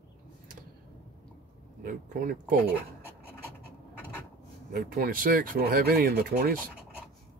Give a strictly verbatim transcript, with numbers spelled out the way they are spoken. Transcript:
No twenty-four. No twenty-six. We don't have any in the twenties.